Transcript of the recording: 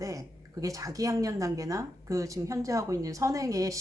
그게 자기 학년 단계나 그 지금 현재 하고 있는 선행의.